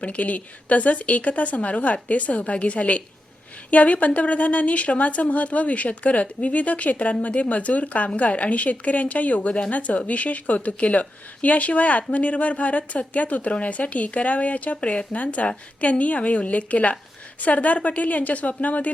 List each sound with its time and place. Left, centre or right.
0.0 s a woman's voice: left